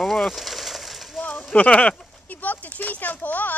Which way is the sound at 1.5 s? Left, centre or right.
Left.